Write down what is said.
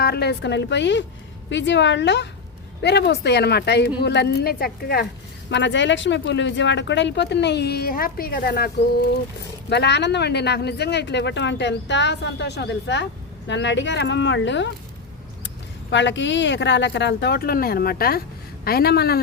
కారులో వేసుకుని వెళ్ళిపోయి విజయవాడలో విరబోస్తాయి అనమాట. ఈ పూలన్నీ చక్కగా మన జయలక్ష్మి పూలు విజయవాడ కూడా వెళ్ళిపోతున్నాయి. హ్యాపీ కదా, నాకు భలే ఆనందం అండి. నాకు నిజంగా ఇట్లా ఇవ్వటం అంటే ఎంత సంతోషం తెలుసా. నన్ను అడిగారు అమ్మమ్మ వాళ్ళు, వాళ్ళకి ఎకరాల ఎకరాల తోటలు ఉన్నాయన్నమాట. అయినా మనల్ని